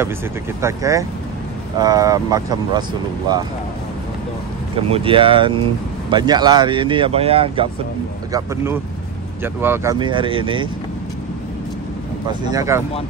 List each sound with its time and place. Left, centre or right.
0.6 s speech: centre
4.7 s speech: right
12.3 s speech: centre